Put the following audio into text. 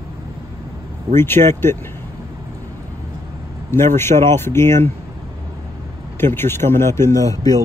Rechecked it. Never shut off again. Temperature's coming up in the building.